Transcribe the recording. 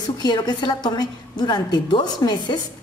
Sugiero que se la tome durante 2 meses.